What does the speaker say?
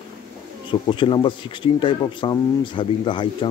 So question number 16 type of sums having the high chance.